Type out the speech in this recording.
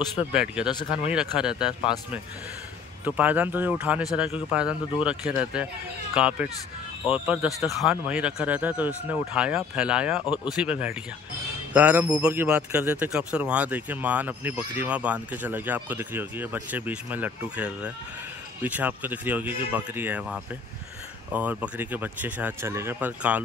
उस पर बैठ गया। दस्तरखान वहीं रखा रहता है पास में, तो पायदान तो ये उठा नहीं सका क्योंकि पायदान तो दूर रखे रहते हैं कार्पेट्स, और पर दस्तरखान वहीं रखा रहता है। तो इसने उठाया, फैलाया और उसी पे बैठ गया। तो यार हम बूबा की बात कर रहे थे कब सर, वहाँ देखिए मान अपनी बकरी वहाँ बांध के चला गया। आपको दिख रही होगी ये बच्चे बीच में लट्टू खेल रहे हैं, पीछे आपको दिख रही होगी कि बकरी है वहाँ पे और बकरी के बच्चे शायद चले गए, पर कालू।